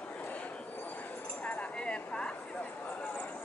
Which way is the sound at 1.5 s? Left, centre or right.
Centre.